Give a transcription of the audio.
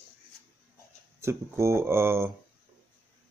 Typical.